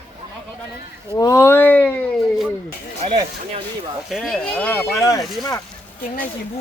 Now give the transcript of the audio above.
โอ้ย ไปเลย โอเค เออ ไปเลย ดีมาก เก่งในสีชมพู